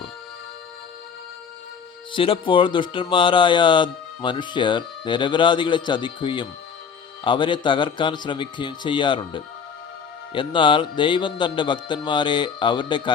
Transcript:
ചിലപ്പോൾ ദുഷ്ടന്മാരായ മനുഷ്യർ നിരപരാധികളെ ചതിക്കുകയും അവരെ തകർക്കാൻ ശ്രമിക്കുകയും ചെയ്യാറുണ്ട്. എന്നാൽ ദൈവം തന്റെ ഭക്തന്മാരെ അവരുടെ